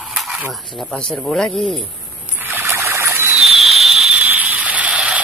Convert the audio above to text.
Wah, senapan serbu lagi.